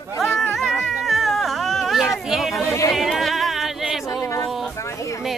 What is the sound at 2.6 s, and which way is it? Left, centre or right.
Speech, left.